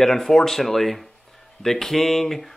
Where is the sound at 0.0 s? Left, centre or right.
Centre.